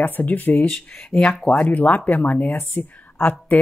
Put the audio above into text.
De vez em Aquário e lá permanece até